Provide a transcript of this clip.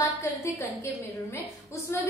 बात कर रहे थे कनकेव मिरर में, उसमें भी।